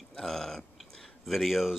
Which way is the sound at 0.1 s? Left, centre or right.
Centre.